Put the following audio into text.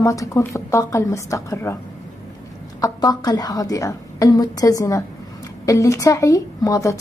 ما تكون في الطاقة المستقرة، الطاقة الهادئة المتزنة اللي تعي ماذا.